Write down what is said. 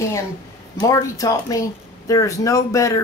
And Marty taught me there is no better